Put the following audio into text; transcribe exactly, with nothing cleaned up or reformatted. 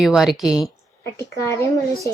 వారికి అట్టి కార్యములు.